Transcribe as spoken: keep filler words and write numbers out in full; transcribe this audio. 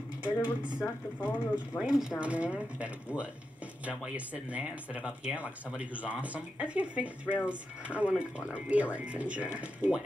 Bet it would suck to fall in those flames down there. Bet it would. Is that why you're sitting there instead of up here like somebody who's awesome? F your fake thrills. I want to go on a real adventure. What?